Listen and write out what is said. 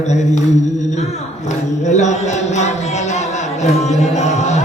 ലാ.